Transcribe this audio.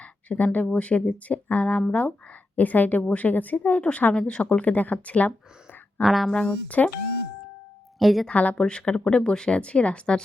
সেখানটায় বসিয়ে দিচ্ছে। আর আমরাও এই সাইডে বসে গেছি, তাই একটু সামনে দিয়ে সকলকে দেখাচ্ছিলাম। আর আমরা হচ্ছে এই যে থালা পরিষ্কার করে বসে আছি রাস্তার।